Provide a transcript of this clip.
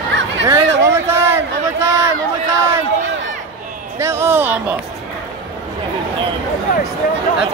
There you go. One more time. One more time. One more time. No, oh, almost. That's